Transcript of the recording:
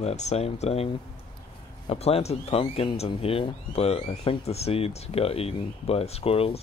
That same thing. I planted pumpkins in here, but I think the seeds got eaten by squirrels.